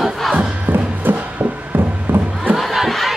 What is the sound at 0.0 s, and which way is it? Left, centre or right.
Crowd, centre.